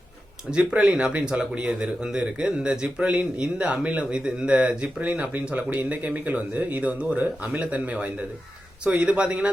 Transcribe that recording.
Gibberellin அப்படின்னு சொல்லக்கூடிய இது வந்து இருக்கு. இந்த ஜிப்ரலின் இந்த அமிலம் இது இந்த ஜிப்ரலின் அப்படின்னு சொல்லக்கூடிய இந்த கெமிக்கல் வந்து இது வந்து ஒரு அமிலத்தன்மை வாய்ந்தது. ஸோ இது பார்த்தீங்கன்னா